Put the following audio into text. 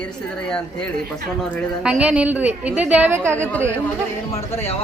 ಏರಿಸಿದ್ರಯ್ಯ ಅಂತ ಹೇಳಿ ಬಸವಣ್ಣವ್ರು ಹೇಳಿದಂಗ. ಹಂಗೇನಿಲ್ರಿ, ಇದ್ದಿದ್ದು ಹೇಳ್ಬೇಕಾಗತ್ರಿ. ಏನ್ ಮಾಡ್ತಾರೆ ಯಾವ.